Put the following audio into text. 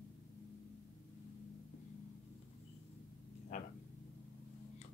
Cannon.